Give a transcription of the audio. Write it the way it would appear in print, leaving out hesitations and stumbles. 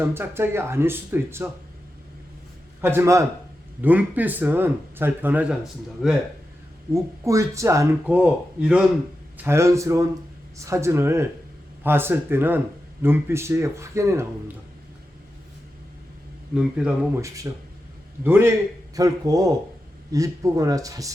짝짝이 아닐 수도 있죠. 하지만 눈빛은 잘 변하지 않습니다. 왜? 웃고 있지 않고 이런 자연스러운 사진을 봤을 때는 눈빛이 확연히 나옵니다. 눈빛 한번 보십시오. 눈이 결코 이쁘거나 잘생